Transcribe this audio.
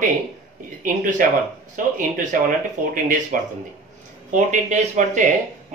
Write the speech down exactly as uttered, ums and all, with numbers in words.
Into seven, so into seven అంటే fourteen days పడుతుంది. Fourteen days పడితే.